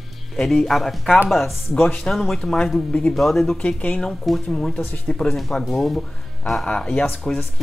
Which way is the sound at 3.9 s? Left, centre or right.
Centre.